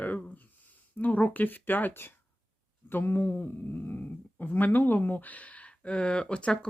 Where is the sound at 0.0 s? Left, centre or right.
Left.